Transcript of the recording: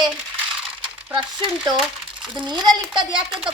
Fresh ಉಂಟು. ಇದು ನೀರಲ್ಲಿ ಇಟ್ಟದ್ದು ಯಾಕೆ ಅಂತ.